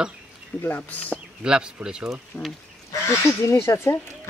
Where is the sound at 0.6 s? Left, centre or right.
Left.